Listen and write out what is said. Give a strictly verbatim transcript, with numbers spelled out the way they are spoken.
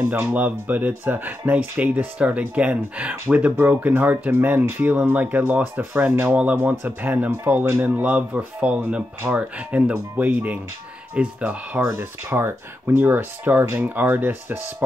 On love, but it's a nice day to start again with a broken heart to mend, feeling like I lost a friend. Now all I want's a pen. I'm falling in love or falling apart, and the waiting is the hardest part. When you're a starving artist, a spark.